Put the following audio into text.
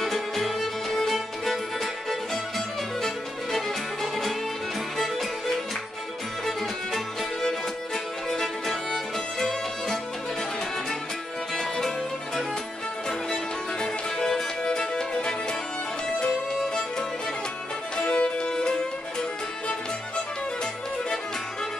(no speech)